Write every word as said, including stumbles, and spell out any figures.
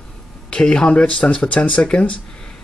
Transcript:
K hundred stands for ten seconds.